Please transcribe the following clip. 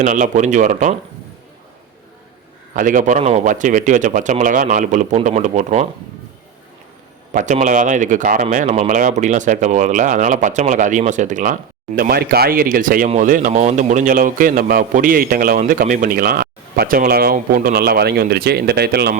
நல்லா பொரிஞ்சு வரட்டும். அதுக்கப்புறம் நம்ம வெட்டி வச்ச பச்சை மிளகா 4 பல்லு பூண்டை மட்டும் போட்டுருவோம். பச்சை மிளகா தான் இதுக்கு காரமே, நம்ம மிளகா பொடியெலாம் சேர்க்க போகிறதில்ல. அதனால் பச்சை மிளகா அதிகமாக சேர்த்துக்கலாம். இந்த மாதிரி காய்கறிகள் செய்யும் போது நம்ம வந்து முடிஞ்ச அளவுக்கு இந்த பொடி ஐட்டங்களை வந்து கம்மி பண்ணிக்கலாம். பச்சை மிளகாவும் பூண்டும் நல்லா வதங்கி வந்துருச்சு. இந்த டயத்தில் நம்ம